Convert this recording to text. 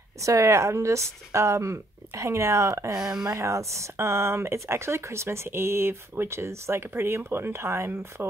So I'm just hanging out in my house. It's actually Christmas Eve, which is like a pretty important time for